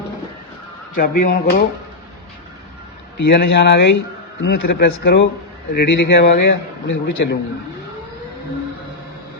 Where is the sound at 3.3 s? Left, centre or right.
Left.